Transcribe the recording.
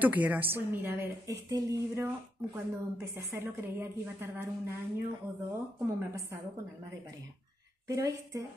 Tú quieras. Pues mira, a ver, este libro, cuando empecé a hacerlo creía que iba a tardar un año o dos, como me ha pasado con Almas de Pareja. Pero este